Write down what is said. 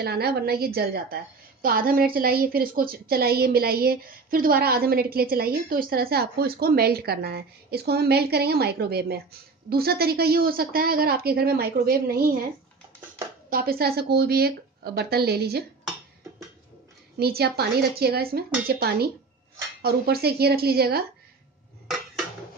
चलाना है, वरना ये जल जाता है। तो आधा मिनट चलाइए, फिर इसको चलाइए, मिलाइए, फिर दोबारा आधा मिनट के लिए चलाइए। तो इस तरह से आपको इसको मेल्ट करना है। इसको हम मेल्ट करेंगे माइक्रोवेव में। दूसरा तरीका ये हो सकता है, अगर आपके घर में माइक्रोवेव नहीं है तो आप इस तरह से कोई भी एक बर्तन ले लीजिए, नीचे आप पानी रखिएगा, इसमें नीचे पानी, और ऊपर से एक ये रख लीजिएगा।